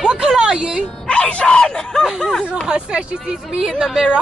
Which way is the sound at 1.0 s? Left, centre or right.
Left.